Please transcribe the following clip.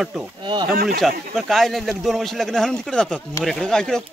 वाटतो त्या मुलीच्या. पण काय नाही, 2 वर्ष लग्न घालून तिकडे जातात नवऱ्याकडे, इकडे.